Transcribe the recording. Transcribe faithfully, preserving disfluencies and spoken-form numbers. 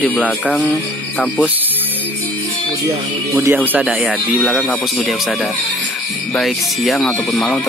Di belakang kampus Ngudia, Ngudia. Ngudia Husada ya, di belakang kampus Ngudia Husada. Baik siang ataupun malam.